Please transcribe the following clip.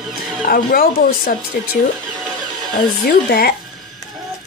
A Robo Substitute, a Zubat.